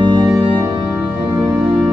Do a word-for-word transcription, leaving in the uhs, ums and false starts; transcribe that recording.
(no speech)